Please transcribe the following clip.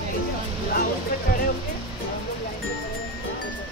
उसमें खड़े होके।